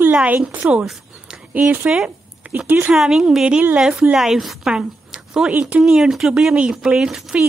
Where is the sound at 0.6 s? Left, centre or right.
Right.